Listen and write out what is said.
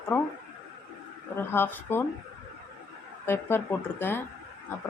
அப்புறம் ஒரு half spoon pepper போட்டிருக்கேன். அப்புறம்.